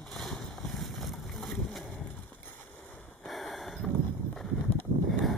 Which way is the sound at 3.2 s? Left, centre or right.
Centre.